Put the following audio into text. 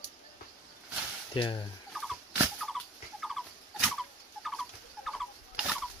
Tiag.